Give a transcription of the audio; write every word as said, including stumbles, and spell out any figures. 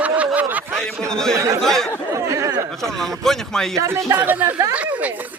Це є молодої, я не знаю. Ну що, вона на конях має їхати? Та ми дали Назарові.